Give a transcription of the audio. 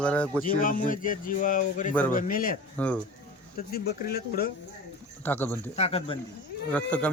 गोची. जीवामुळे ज्या जीवा वगैरे सर्व मेल्यात, तर ती बकरीला थोडं ताकद बनते. ताकद बनते. रक्त कमी.